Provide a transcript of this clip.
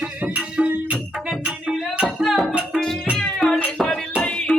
நெஞ்சினிலே வச்ச பொட்டு அழிந்ததில்லை.